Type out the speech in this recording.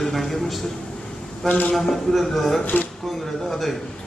Girmiştir. Ben de Mehmet Gürel olarak bu kongrede adayım.